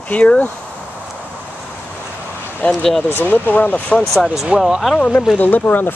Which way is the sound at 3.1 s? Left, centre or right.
Left.